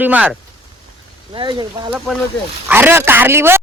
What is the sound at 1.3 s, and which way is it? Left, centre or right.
Speech, centre.